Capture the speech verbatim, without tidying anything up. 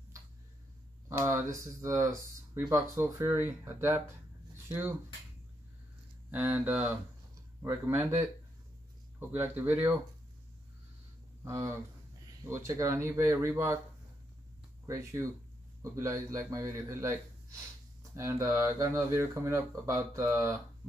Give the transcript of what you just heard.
Uh, this is the Reebok Sole Fury Adapt shoe, and uh, recommend it. Hope you like the video. Uh, go check it out on eBay, Reebok, great shoe. Hope you like, like my video. Hit like. And uh, I got another video coming up about uh,